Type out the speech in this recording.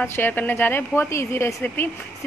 Share करने जा रहे हैं। बहुत ही इजी रेसिपी।